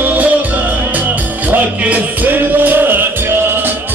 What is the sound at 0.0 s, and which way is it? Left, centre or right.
Music, right.